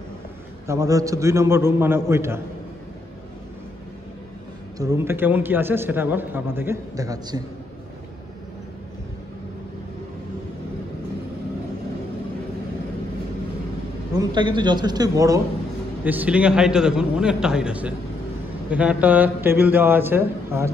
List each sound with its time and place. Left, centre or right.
0.7 s a man's voice: centre
4.7 s a man's voice: centre
14.1 s a man's voice: centre